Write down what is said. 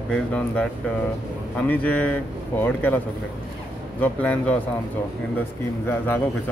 Based on that आमी जे forward केला सगळे, जो प्लॅन जो आसा आमचो in the scheme, जागो खंयचो.